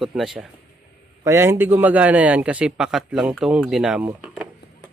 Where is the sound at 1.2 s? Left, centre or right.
Centre.